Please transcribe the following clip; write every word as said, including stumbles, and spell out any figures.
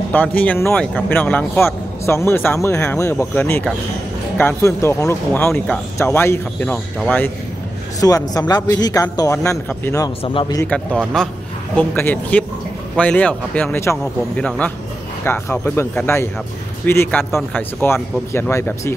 ตอนที่ยังน้อยครับพี่น้องหลังคลอดสองมือสามมือห้ามือบ่เกินนี่กับ การฟื้นตัวของลูกหมูเฮานี่ก็จะไวครับพี่น้องจะไว ส่วนสำหรับวิธีการตอนนั่นครับพี่น้องสำหรับวิธีการตอนเนาะผมก็เห็นคลิปไว้แล้วครับพี่น้องในช่องของผมพี่น้องเนาะกะเข้าไปเบิ่งกันได้ครับวิธีการตอนไข่สุกรผมเขียนไว้แบบซี่